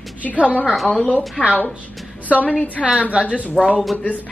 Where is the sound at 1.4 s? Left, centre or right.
Left.